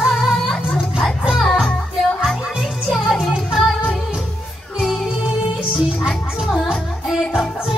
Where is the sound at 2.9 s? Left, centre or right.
Centre.